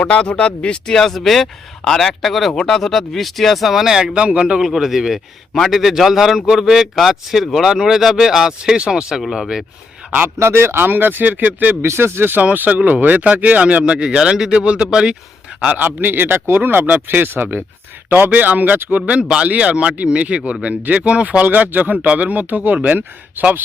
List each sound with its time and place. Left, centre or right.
0.0 s speech: left
0.9 s speech: centre
3.8 s speech: centre
4.6 s speech: centre
9.2 s speech: centre
10.4 s speech: right
10.8 s speech: right
11.8 s speech: right
12.4 s speech: right
14.8 s speech: centre
15.8 s speech: right
18.1 s speech: right
19.5 s speech: right
21.4 s speech: right